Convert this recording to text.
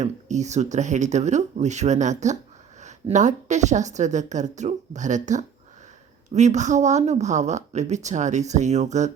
ಈ ಸೂತ್ರ ಹೇಳಿದವರು ವಿಶ್ವನಾಥ. ನಾಟ್ಯಶಾಸ್ತ್ರದ ಕರ್ತೃ ಭರತ. ವಿಭಾವಾನುಭಾವ ವ್ಯಭಿಚಾರಿ ಸಂಯೋಗ.